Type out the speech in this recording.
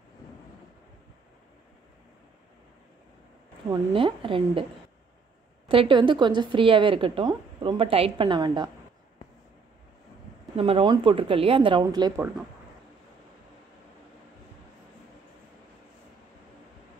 1 2. Thread வந்து கொஞ்சம் ஃப்ரீயாகவே இருக்கட்டும், ரொம்ப டைட் பண்ண வேண்டாம். நம்ம ரவுண்ட் போட்டிருக்கோம் இல்லையா, அந்த ரவுண்ட்லேயே போடணும்.